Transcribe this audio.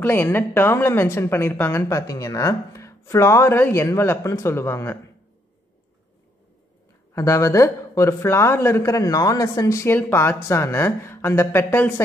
என்ன டேர்மில் மென்ஷன் பண்ணியிருப்பாங்கன்னு பார்த்தீங்கன்னா ஃப்ளாரல் என்வலப்னு சொல்லுவாங்க. அதாவது ஒரு ஃப்ளாரில் இருக்கிற நான் எசென்ஷியல் பார்ட்ஸான அந்த பெட்டல்ஸை.